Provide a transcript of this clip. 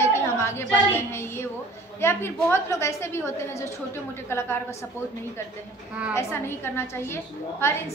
कि हम आगे बढ़ गए हैं ये वो, या फिर बहुत लोग ऐसे भी होते हैं जो छोटे मोटे कलाकार का सपोर्ट नहीं करते हैं। हाँ। ऐसा नहीं करना चाहिए। हर।